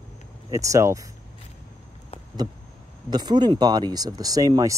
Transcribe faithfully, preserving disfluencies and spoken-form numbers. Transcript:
Itself. The, the fruiting bodies of the same mycelium.